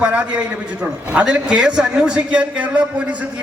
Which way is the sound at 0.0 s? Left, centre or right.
Right.